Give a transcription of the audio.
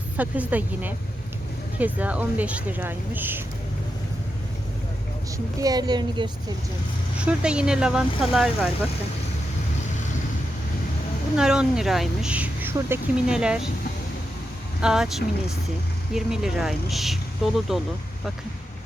Sakız da yine keza 15 liraymış. Şimdi diğerlerini göstereceğim. Şurada yine lavantalar var bakın. Bunlar 10 liraymış. Şuradaki mineler ağaç minesi 20 liraymış. Dolu dolu. Bakın.